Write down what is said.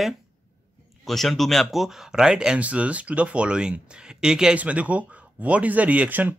Question 2 में आपको write answers to the following. एक है इसमें देखो, what is the reaction